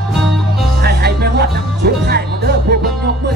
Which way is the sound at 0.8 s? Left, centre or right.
Right.